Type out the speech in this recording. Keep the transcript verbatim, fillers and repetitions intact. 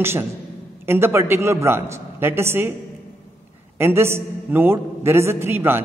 In the particular branch. Let us say in this node there is a three branch.